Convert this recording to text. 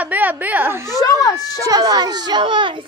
Show us, show us, show us.